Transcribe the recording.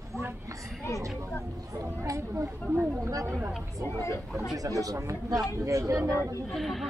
Zapraszamy.